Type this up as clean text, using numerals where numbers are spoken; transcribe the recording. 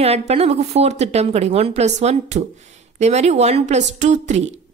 Add பண்ண நமக்கு fourth term கிடைக்கும். 1 + 1 2. இதே மாதிரி 1 + 2 3.